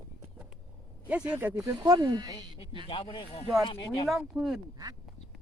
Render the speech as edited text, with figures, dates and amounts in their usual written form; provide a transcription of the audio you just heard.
ยายศรีก็สิเป็นคน หยอดปุ๋ยรองพื้น